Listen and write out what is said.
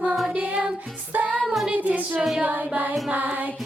Modium, stemonitis yoy by my.